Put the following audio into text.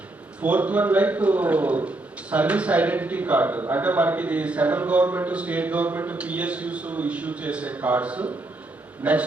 Fourth one like service identity card. అంటే మనకి ఇది central government, state government, PSUs issue చేసే cards. Next.